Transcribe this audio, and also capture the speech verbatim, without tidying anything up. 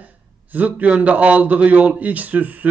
Zıt yönde aldığı yol x üssü.